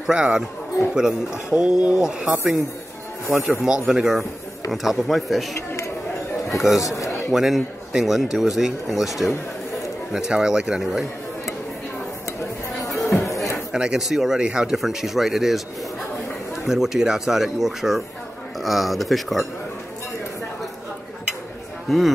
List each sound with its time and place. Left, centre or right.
0.0 s speech: centre
3.3 s speech: centre
6.8 s speech: left
7.3 s a man's voice: centre
12.9 s music: centre
13.3 s a sound: left
13.7 s speech: centre
16.6 s speech: centre
21.8 s a man's voice: centre